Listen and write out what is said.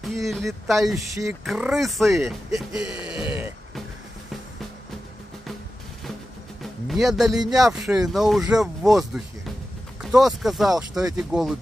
И летающие крысы! Не долинявшие, но уже в воздухе. Кто сказал, что эти голуби